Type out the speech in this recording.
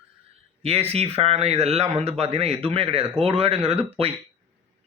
AC, fan இதெல்லாம் வந்து பார்த்தீங்கன்னா எதுவுமே கிடையாது. கோட் வேர்டுங்கிறது பொய்.